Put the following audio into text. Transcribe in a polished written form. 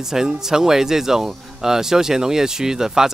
成为这种休闲农业区的发展。